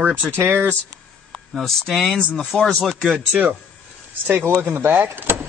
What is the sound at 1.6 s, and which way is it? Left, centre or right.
Speech, centre.